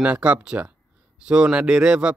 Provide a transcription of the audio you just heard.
Ina capture. So na dereva.